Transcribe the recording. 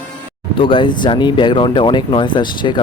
তো গাইজ, জানি ব্যাকগ্রাউন্ডে অনেক নয়েজ আসছে।